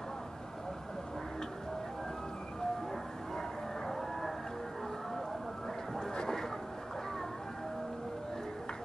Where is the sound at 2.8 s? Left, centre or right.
Centre.